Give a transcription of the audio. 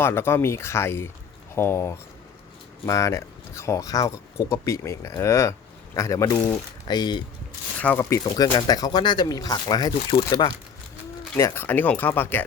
ดแล้วก็มีไข่ห่อ มาเนี่ยห่อข้าวคลุกกะปิมาอีกนะเอออ่ะเดี๋ยวมาดูไอ้ ข้าวกะปิทรงเครื่องกันแต่เขาก็น่าจะมีผักมาให้ทุกชุดใช่ป่ะ เนี่ยอันนี้ของข้าวปลาแกะ